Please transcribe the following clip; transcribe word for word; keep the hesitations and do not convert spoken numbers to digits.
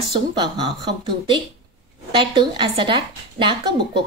Súng vào họ không thương tiếc. Đại tướng Azadat đã có một cuộc.